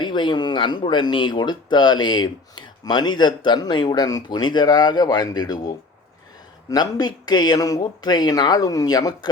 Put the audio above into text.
அறிவையும் அன்புடன் நீ கொடுத்தாலே மனித தன்மையுடன் புனிதராக வாழ்ந்திடுவோம். நம்பிக்கை எனும் ஊற்றை நாளும் எமக்கு.